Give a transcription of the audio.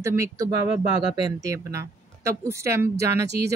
धमेख तो बाबा बागा पहनते हैं अपना, तब उस टाइम जाना चाहिए।